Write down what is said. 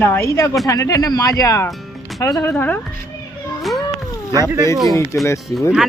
এই দেখো ঠান্ডা ঠান্ডা মাজা, ধরো ধরো ধরো। যা পেয়েছি নিয়ে চলে এসেছি, বুঝলে?